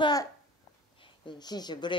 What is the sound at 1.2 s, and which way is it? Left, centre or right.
Speech, centre.